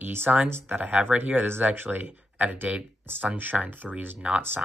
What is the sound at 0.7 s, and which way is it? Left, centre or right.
Speech, right.